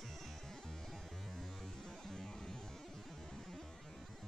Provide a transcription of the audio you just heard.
(no speech)